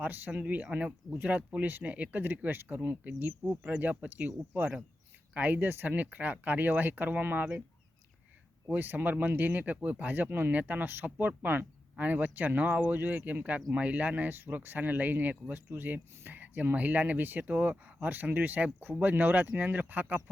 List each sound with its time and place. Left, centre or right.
0.3 s speech: right
8.7 s speech: right